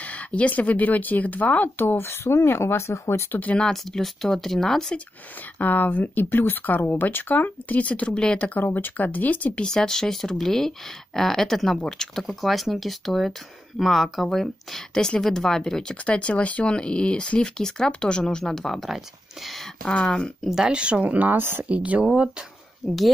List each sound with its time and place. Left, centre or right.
0.0 s speech: left
1.8 s speech: left
3.5 s speech: centre
5.6 s speech: left
8.7 s speech: left
9.6 s speech: centre
16.1 s speech: left; by 18.9 s centre
19.8 s speech: centre
20.6 s speech: right
21.4 s speech: right
21.6 s speech: right
22.8 s speech: centre